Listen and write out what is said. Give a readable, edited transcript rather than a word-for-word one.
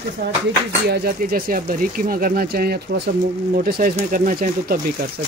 के साथ ये चीज़ भी आ जाती है, जैसे आप बारीक कीमा करना चाहें या थोड़ा सा मोटे साइज़ में करना चाहें तो तब भी कर सकते।